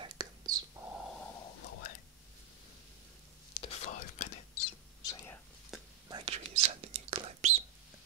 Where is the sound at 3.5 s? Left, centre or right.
Left.